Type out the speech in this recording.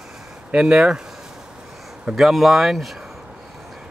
In there, the gum lines.